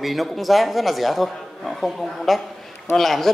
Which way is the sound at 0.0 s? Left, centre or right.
Centre.